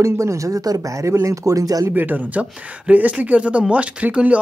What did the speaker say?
पनि हुनसक्छ, तर variable length coding चाहिँ अलिक बेटर हुन्छ। र यसले के गर्छ त, मोस्ट फ्रिक्वेन्टली।